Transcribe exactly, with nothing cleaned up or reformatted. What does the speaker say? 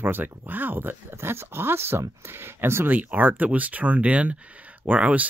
I was like, wow, that that's awesome. And some of the art that was turned in, where I was